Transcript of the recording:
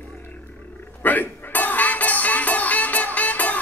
Ready?